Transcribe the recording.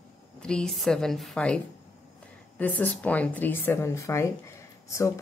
375. This is 0.375. So